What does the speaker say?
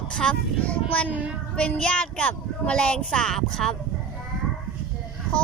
ครับ มันเป็นญาติกับแมลงสาบครับ